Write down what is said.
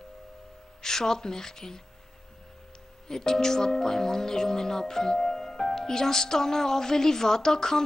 Շատ մեղք են։ Էդ ինչ վատ պայմաններում են ապրում։ Իրանց տանը ավելի վատ ա, քան